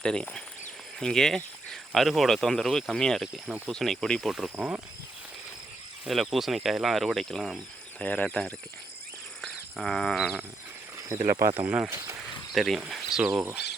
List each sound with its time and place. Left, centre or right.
0.0 s speech: centre
4.5 s speech: right
6.1 s speech: centre
7.9 s speech: left
9.7 s speech: centre
11.2 s speech: right
11.6 s speech: right
11.9 s speech: right
12.5 s speech: centre